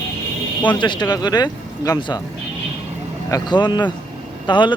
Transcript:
50 টাকা করে গামছা। এখন তাহলে।